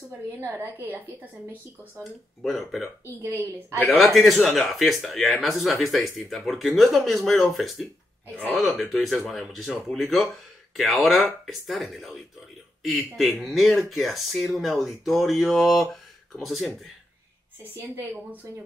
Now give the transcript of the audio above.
Súper bien, la verdad que las fiestas en México son Bueno, pero increíbles. Pero ahora tienes una nueva fiesta y además es una fiesta distinta, porque no es lo mismo ir a un festi, ¿no? Exacto. Donde tú dices, bueno, hay muchísimo público, que ahora estar en el auditorio y tener que hacer un auditorio, ¿cómo se siente? Se siente como un sueño.